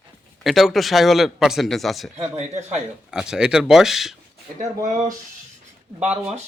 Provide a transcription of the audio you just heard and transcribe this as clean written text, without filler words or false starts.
এটাও একটু শাহিওয়ালের পার্সেন্টেজ আছে। হ্যাঁ ভাই, এটা সাইওয়াল। আচ্ছা, এটার বয়স? এটার বয়স 12 মাস।